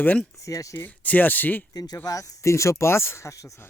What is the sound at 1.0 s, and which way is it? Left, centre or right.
Speech, left.